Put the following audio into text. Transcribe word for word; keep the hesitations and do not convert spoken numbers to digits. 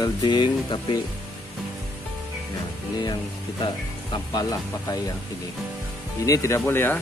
Welding, tapi ya, ini yang kita tampal lah pakai yang ini. Ini tidak boleh ya.